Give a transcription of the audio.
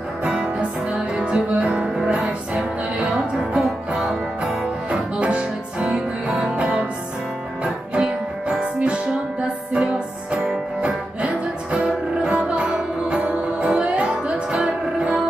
Доставит в рай, всем нальет в бокал лошадиный морс. Мне смешон до слез этот карнавал, этот карнавал.